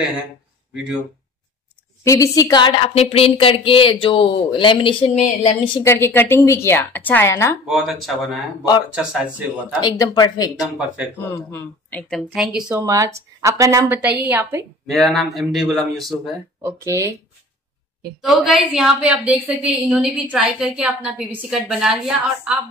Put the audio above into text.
हैं video. PVC card आपने print करके जो लेमिनेशन में लेमिनेशन करके कटिंग भी किया, अच्छा आया ना? बहुत अच्छा बना है, बहुत अच्छा साइज से हुआ था, एकदम परफेक्ट, एकदम परफेक्ट हुआ था। एकदम। Thank you so much. आपका नाम बताइए यहाँ पे। मेरा नाम MD Ghulam Yusuf है। ओके, तो गाइज यहाँ पे आप देख सकते हैं इन्होंने भी ट्राई करके अपना पीवीसी कार्ड बना लिया और आप।